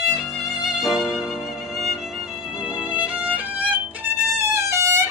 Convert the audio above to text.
(no speech)